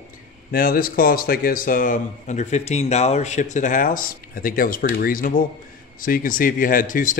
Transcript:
Now this cost, I guess, under $15 shipped to the house. I think that was pretty reasonable. So you can see if you had two